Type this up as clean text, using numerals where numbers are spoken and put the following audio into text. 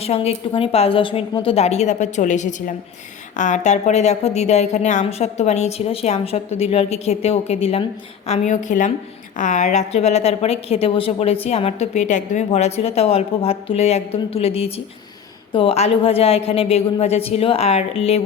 সঙ্গে একটুখানি 5-10 মিনিট মতো দাঁড়িয়ে তারপর চলে এসেছিলাম। আর তারপরে দেখো দিদা এখানে আমসত্ত্ব বানিয়েছিল, সেই আমসত্ত্ব দিল আর কি খেতে, ওকে দিলাম, আমিও খেলাম। আর রাত্রেবেলা তারপরে খেতে বসে পড়েছি। আমার তো পেট একদমই ভরা ছিল, তাও অল্প ভাত তুলে একদম তুলে দিয়েছি। তো আলু ভাজা, এখানে বেগুন ভাজা ছিল আর লেবু।